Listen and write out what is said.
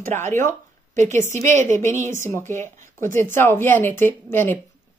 Contrario, perché si vede benissimo che Conceição viene.